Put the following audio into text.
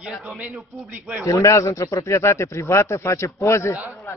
E domeniul public, băi. Filmează într-o proprietate privată, face poze.